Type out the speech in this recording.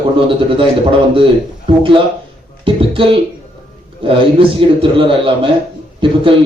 கொண்டு வந்துட்டு தான் இந்த படம் வந்து டோட்டலா typical investigative thriller இல்லாம டிபிக்கல்.